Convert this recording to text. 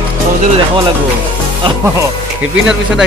চব্জিটো দেখাব লাগিব। হেপিনাৰ পিছত।